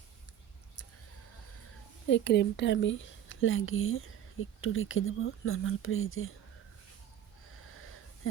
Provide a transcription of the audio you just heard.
এই ক্রিমটা আমি লাগিয়ে একটু রেখে দেবো নর্মাল ফ্রিজে।